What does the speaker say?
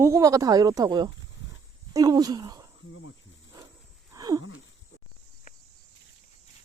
고구마가 다 이렇다고요. 이거 보세요. 큰 거만 키우지.